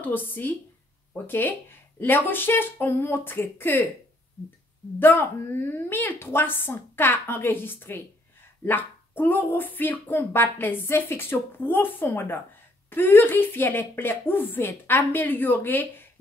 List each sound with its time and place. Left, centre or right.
0.0 s speech: left
4.9 s speech: left